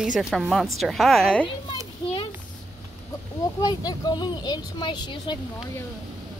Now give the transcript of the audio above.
These are from Monster High. My pants look like they're going into my shoes like Mario.